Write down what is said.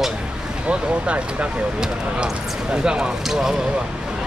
我带其他给你。啊，你上吗？好啊好啊好啊。